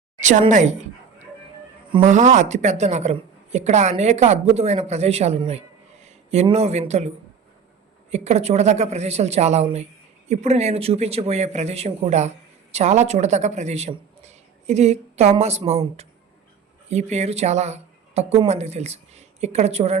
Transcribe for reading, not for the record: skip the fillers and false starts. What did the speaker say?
చెన్నై మహా అతిపెద్ద నగరం. ఇక్కడ అనేక అద్భుతమైన ప్రదేశాలు ఉన్నాయి. ఎన్నో వింతలు. ఇక్కడ చూడదగ్గ ప్రదేశాలు చాలా ఉన్నాయి. ఇప్పుడు నేను చూపించబోయే ప్రదేశం కూడా చాలా చూడదగ్గ ప్రదేశం. ఇది థామస్ మౌంట్. ఈ పేరు చాలా తక్కువ మందికి తెలుసు. ఇక్కడ చూడండి.